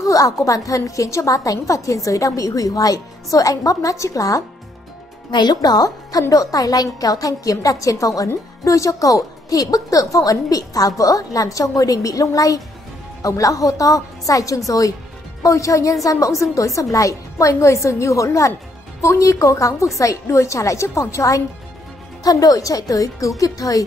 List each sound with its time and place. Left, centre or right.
0.0 s a woman's voice: left
5.3 s a woman's voice: left
22.2 s a woman's voice: left